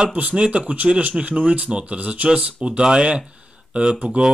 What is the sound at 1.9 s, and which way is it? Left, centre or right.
Speech, right.